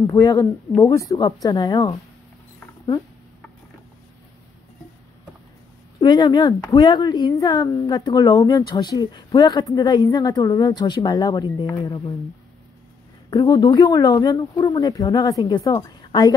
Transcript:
보약은 먹을 수가 없잖아요. 응? 왜냐면 보약을 인삼 같은 걸 넣으면 젖이, 보약 같은 데다 인삼 같은 걸 넣으면 젖이 말라버린대요, 여러분. 그리고 녹용을 넣으면 호르몬의 변화가 생겨서 아이가